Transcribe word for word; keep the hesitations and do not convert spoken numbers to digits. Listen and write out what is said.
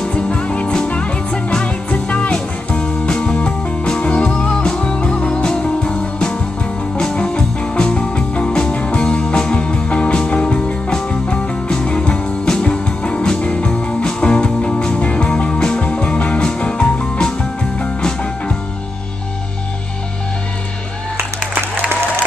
Tonight, tonight, tonight, tonight. Ooh.